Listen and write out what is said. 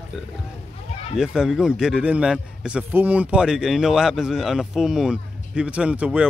Yeah, fam, we're gonna get it in, man. It's a full moon party, and you know what happens on a full moon? People turn into werewolves.